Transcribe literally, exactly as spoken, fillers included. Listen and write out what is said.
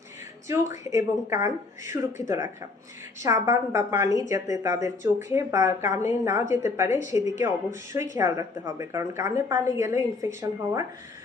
চোখ এবং কান সুরক্ষিত রাখা। সাবান বা পানি যাতে তাদের চোখে বা কানে না যেতে পারে সেদিকে অবশ্যই খেয়াল রাখতে হবে, কারণ কানে পানি গেলে ইনফেকশন হওয়ার।